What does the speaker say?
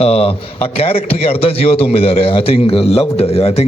ಆ ಕ್ಯಾರೆಕ್ಟರ್ಗೆ ಅರ್ಧ ಜೀವ ತುಂಬಿದ್ದಾರೆ. I think loved, I think.